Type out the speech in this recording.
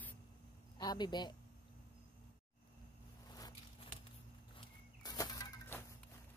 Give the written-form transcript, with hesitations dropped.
I'll be back.